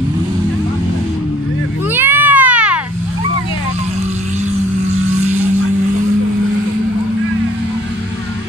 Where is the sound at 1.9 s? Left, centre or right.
Centre.